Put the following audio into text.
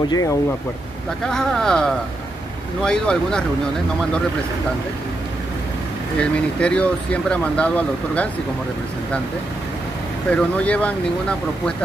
Lleguen a un acuerdo. La Caja no ha ido a algunas reuniones, no mandó representantes. El ministerio siempre ha mandado al doctor Ganci como representante, pero no llevan ninguna propuesta.